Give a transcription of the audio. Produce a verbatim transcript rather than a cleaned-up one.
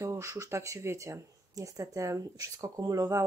To już, już tak się, wiecie, niestety wszystko kumulowało.